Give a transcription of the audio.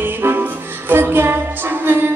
Forgotten.